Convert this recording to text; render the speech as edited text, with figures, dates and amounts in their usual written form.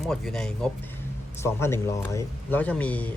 หมดอยู่ในงบ 2,100 แล้วจะมี